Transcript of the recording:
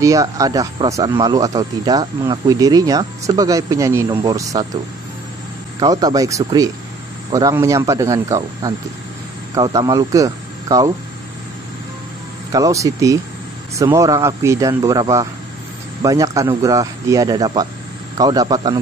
Dia ada perasaan malu atau tidak mengakui dirinya sebagai penyanyi nombor 1. Kau tak baik Sukri, orang menyampah dengan kau nanti. Kau tak malu ke? Kau? Kalau Siti, semua orang akui dan beberapa banyak anugerah dia dah dapat. Kau dapat anugerah.